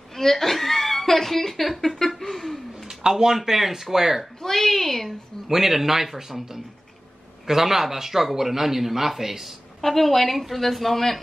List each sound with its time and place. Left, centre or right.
0.1 s speech: centre
2.9 s speech: right
4.4 s a woman's voice: centre
5.5 s speech: centre
9.8 s a woman's voice: centre